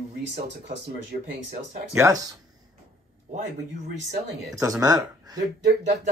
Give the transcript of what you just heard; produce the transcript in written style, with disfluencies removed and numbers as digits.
Resell to customers, you're paying sales tax? Yes. Why? But you're reselling it. It doesn't matter.